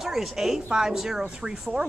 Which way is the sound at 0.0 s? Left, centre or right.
Centre.